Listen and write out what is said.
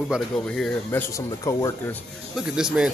We about to go over here and mess with some of the coworkers. Look at this man.